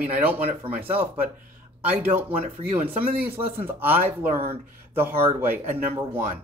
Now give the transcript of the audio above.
I don't want it for myself, but I don't want it for you. And some of these lessons I've learned the hard way. And number one,